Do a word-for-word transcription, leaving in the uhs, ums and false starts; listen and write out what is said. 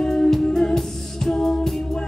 In the stormy.